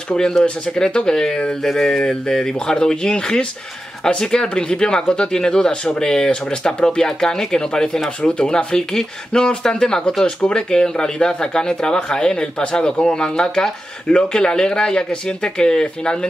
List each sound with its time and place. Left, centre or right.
0.4 s speech: left
10.2 s speech: left
10.7 s speech: centre